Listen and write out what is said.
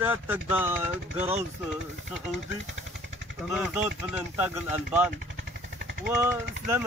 سيادتك ده جراوس سعودي بيزود في الإنتاج الألبان وإسلام.